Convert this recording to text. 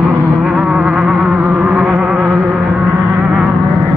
(no speech)